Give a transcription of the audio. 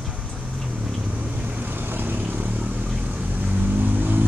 (no speech)